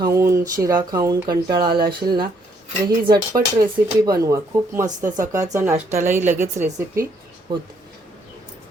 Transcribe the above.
खाऊन, शिरा खाऊन कंटाळा आला असेल ना, तर ही झटपट रेसिपी बनवा. खूप मस्त सकाळचा नाश्त्यालाही लगेच रेसिपी होत.